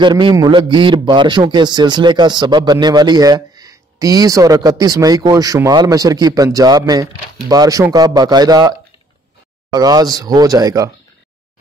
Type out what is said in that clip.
गर्मी मुल्कगीर बारिशों के सिलसिले का सबब बनने वाली है। 30 और 31 मई को शुमाल मशरकी पंजाब में बारिशों का बाकायदा आगाज़ हो जाएगा।